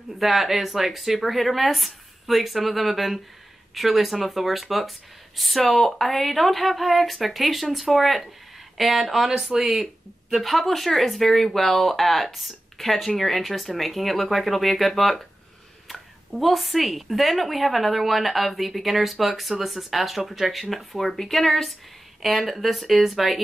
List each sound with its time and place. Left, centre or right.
0.2 s speech: centre
10.3 s speech: centre